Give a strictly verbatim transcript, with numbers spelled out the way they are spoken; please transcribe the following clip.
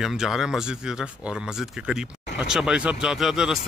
हम जा रहे हैं मस्जिद की तरफ और मस्जिद के करीब। अच्छा भाई साहब, जाते जाते रास्ते।